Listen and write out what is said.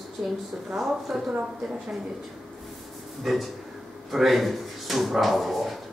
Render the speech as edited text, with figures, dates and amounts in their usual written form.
5 supra 8, totul la puterea 60. Deci 3 supra 8.